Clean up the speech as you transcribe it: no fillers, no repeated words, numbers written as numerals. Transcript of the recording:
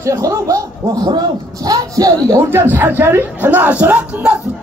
شي خروف. وخروف. شحال شاري؟ وانت شحال شاري؟ حنا 10 الناس.